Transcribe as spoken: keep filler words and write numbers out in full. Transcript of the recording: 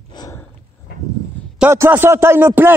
De toute façon, t'as une plainte.